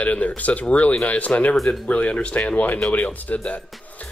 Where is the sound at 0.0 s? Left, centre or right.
Left.